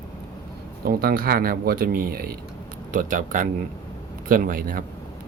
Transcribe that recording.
ตรงตั้งค่านะครับก็จะมีไอ้ตรวจจับการเคลื่อนไหวนะครับ